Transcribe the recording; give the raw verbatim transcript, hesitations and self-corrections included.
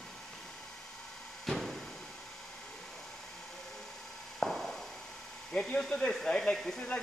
Get used to this, right? Like this is like.